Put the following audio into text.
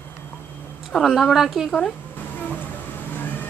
ରନ୍ଧାବଢ଼ା କିଏ କରେ?